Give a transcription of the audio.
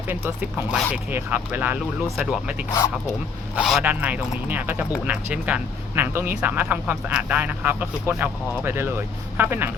เป็นตัวซิปของ YKK ครับ เวลารูดรูดสะดวกไม่ติดขัดครับผม แล้วก็ด้านในตรงนี้เนี่ยก็จะบุหนังเช่นกัน หนังตรงนี้สามารถทำความสะอาดได้นะครับ ก็คือพ่นแอลกอฮอล์เข้าไปได้เลย ถ้าเป็นหนัง